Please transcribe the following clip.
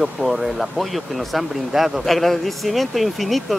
Por el apoyo que nos han brindado. Agradecimiento infinito.